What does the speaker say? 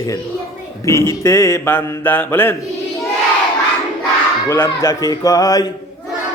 দেখেন, বিতে বান্দা বলেন, গোলাম যাকে কয়।